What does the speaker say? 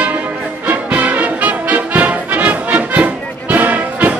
(no speech)